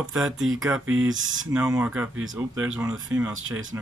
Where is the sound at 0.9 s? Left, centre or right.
Right.